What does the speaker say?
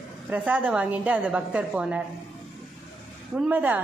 பிரசாதம் வாங்கிட்டு அந்த பக்தர் போனார். உண்மைதான்.